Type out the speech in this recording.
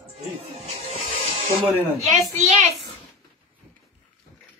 Kombo nani? Yes.